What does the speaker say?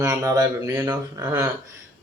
งานอะไรแบบนี้เนาะนะฮะ